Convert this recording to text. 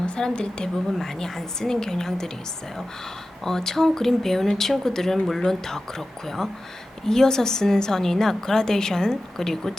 사람들이 대부분 많이 안 쓰는 경향들이 있어요. 처음 그림 배우는 친구들은 물론 더 그렇고요. 이어서 쓰는 선이나 그라데이션 그리고